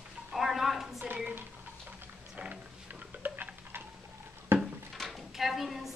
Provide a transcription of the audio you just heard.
Are not considered, sorry. Caffeine is